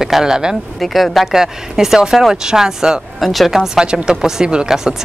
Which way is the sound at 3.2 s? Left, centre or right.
Centre.